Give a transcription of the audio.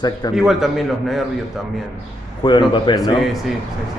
Igual también los nervios también. Juegan un papel, ¿no? Sí.